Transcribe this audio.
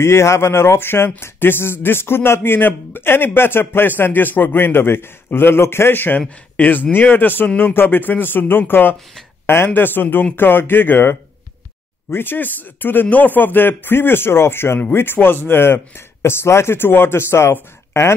We have an eruption. This could not be in any better place than this for Grindavik. The location is near the Sundhnúka, between the Sundhnúka and the Sundhnúkagígar, which is to the north of the previous eruption, which was slightly toward the south. And